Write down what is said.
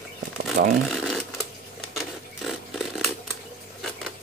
Saya potong.